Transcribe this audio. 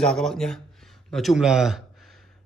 Ra các bác nhé. Nói chung là.